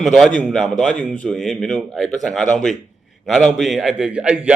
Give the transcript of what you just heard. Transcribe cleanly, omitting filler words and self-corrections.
မသွားချင်ဘူးလား။မသွားချင်ဘူးဆိုရင်မင်းတို့အဲ့ပိုက်ဆံ9000ပေး။9000ပေးရင်အဲ့